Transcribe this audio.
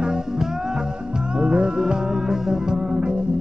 A red wine in the morning.